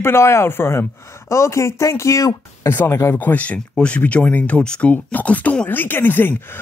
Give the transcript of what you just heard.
Keep an eye out for him. Okay, thank you. And Sonic, I have a question. Will she be joining Toad School? Knuckles, don't leak anything!